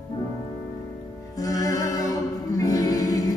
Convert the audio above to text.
Help me.